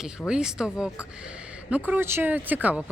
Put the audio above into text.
Виставок. Ну, коротше, цікаво.